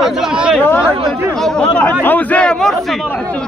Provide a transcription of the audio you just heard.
أو زي مرسي.